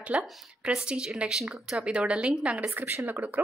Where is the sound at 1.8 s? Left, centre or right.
Centre.